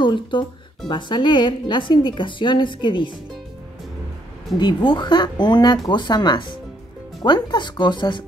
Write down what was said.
Adulto, vas a leer las indicaciones que dice. Dibuja una cosa más. ¿Cuántas cosas